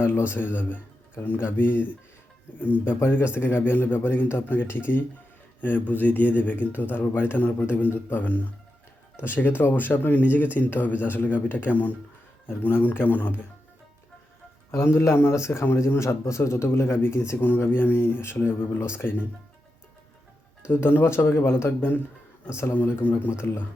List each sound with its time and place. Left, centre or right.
0.0 s a man's voice: left
12.5 s speech: left
14.7 s a man's voice: left
15.6 s speech: left
17.4 s speech: left
20.7 s speech: left
21.3 s speech: left
22.4 s speech: left
22.7 s speech: left
23.3 s speech: left